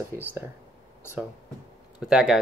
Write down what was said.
There. So with that, guys.